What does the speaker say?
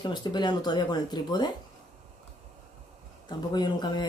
Que me estoy peleando todavía con el trípode. Tampoco yo nunca me